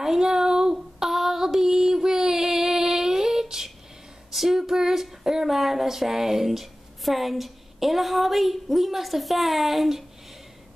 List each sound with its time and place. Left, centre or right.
0.0 s child singing: centre
1.0 s child singing: centre
4.3 s a sound: centre
5.5 s a woman's voice: centre